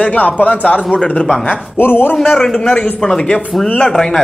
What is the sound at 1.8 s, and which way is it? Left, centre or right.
Speech, left.